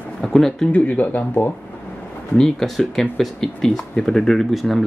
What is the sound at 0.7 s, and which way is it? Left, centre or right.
Speech, left.